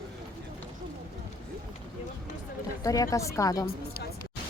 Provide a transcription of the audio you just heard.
Вікторія Каскадо.